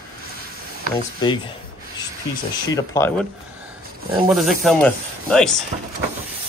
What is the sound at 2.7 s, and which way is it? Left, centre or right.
Speech, centre.